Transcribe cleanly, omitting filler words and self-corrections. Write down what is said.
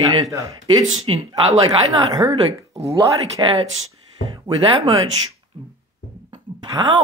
I not heard a lot of cats with that much power.